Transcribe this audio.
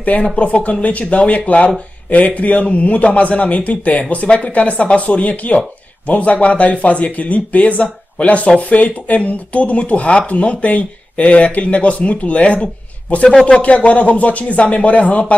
Interna, provocando lentidão e, é claro, criando muito armazenamento interno. Você vai clicar nessa vassourinha aqui, ó. Vamos aguardar ele fazer aqui limpeza. Olha só, feito, é tudo muito rápido, não tem aquele negócio muito lerdo. Você voltou aqui agora, vamos otimizar a memória RAM para